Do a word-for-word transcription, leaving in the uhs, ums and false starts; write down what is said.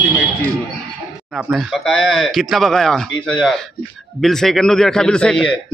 चीज में। आपने बकाया है। कितना बकाया? बीस हजार। बिल सही करने दे रखा? बिल सही है।